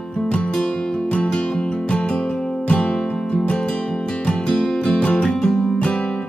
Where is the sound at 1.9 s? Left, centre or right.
Left.